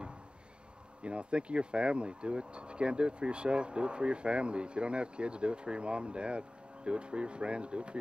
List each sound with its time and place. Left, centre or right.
1.0 s speech: right